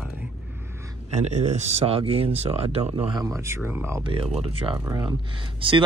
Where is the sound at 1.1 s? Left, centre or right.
Right.